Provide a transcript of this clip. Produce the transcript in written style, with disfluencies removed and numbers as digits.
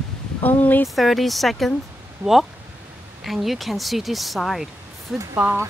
Only 30-second walk and you can see this side, Foodbar